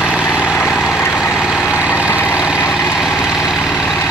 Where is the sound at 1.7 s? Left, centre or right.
Right.